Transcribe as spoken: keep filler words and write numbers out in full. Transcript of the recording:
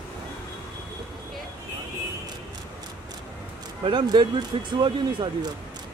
Madam, date wheat fix हुआ कि नहीं शादी का?